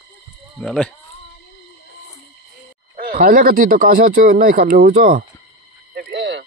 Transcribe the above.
Na le. Khai le ka ti to ka sa chu nai khat lo chu.